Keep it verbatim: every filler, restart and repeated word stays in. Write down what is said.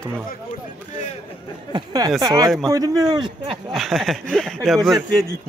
Е, солай ма? Қойдым мен уже. Я бір. Көрсетпе дейді.